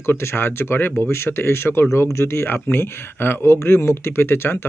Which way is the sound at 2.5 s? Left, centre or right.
Left.